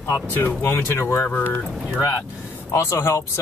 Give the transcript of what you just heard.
Up to Wilmington or wherever you're at. Also helps.